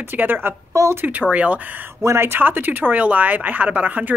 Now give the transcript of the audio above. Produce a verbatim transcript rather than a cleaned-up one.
Together a full tutorial. When I taught the tutorial live, I had about a hundred.